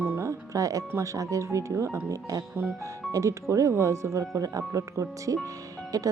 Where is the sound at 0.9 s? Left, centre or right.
Right.